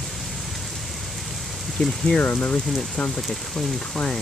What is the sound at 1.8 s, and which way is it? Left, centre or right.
Speech, left.